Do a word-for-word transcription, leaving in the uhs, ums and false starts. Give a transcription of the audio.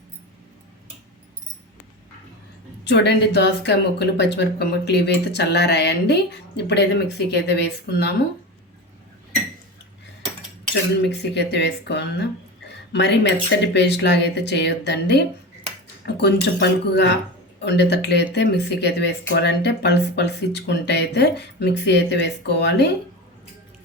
చూడండి, దోసకాయ ముక్కలు, పచ్చిమిరపకాయ ముక్కలు ఇవి అయితే చల్లారాయండి. ఇప్పుడైతే మిక్సీకి అయితే వేసుకుందాము. చూడండి, మిక్సీకి అయితే వేసుకుందాం. మరీ మెత్తటి పేస్ట్ లాగా అయితే చేయొద్దండి, కొంచెం పలుకుగా ఉండేటట్లయితే మిక్సీకి అయితే వేసుకోవాలంటే పలుసు పలుసు ఇచ్చుకుంటే అయితే మిక్సీ అయితే వేసుకోవాలి.